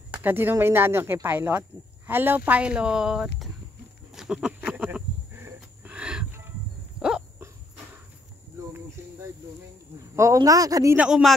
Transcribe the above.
Kanino may inaano kay Pilot? Hello, Pilot. Oh. Blooming si Inday, blooming. Oo nga, kanina umaga.